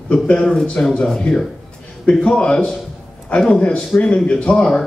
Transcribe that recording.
the better it sounds out here. Because I don't have screaming guitar.